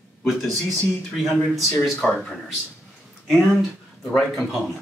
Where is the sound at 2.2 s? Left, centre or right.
Centre.